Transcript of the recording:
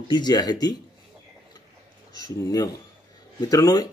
जी आहे ती 0. मित्रांनो.